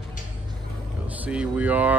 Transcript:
You'll see we are